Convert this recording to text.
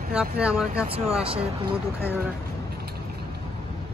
রাত্রে আমার কাছেও আসে, এরকম মধু খায় ওরা।